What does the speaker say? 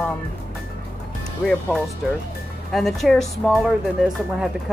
reupholster. And the chair's smaller than this. I'm going to have to cut